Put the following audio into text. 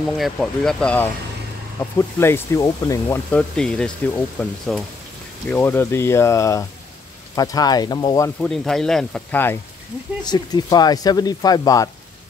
Muang Airport. We got a food place still opening, 1:30. They still open. So we order the Pad Thai, number one food in Thailand, Pad Thai, 65, 75 baht.